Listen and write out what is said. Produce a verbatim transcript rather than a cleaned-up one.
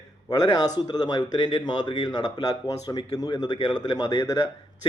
വളരെ ആസൂത്രിതമായി ഉത്തരേന്ത്യൻ മാതൃകയിൽ നടപ്പിലാക്കുവാൻ ശ്രമിക്കുന്നു എന്നത് കേരളത്തിലെ മതേതര.